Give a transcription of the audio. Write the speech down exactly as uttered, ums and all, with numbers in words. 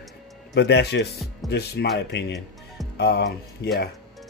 But that's just, just my opinion. Um, yeah.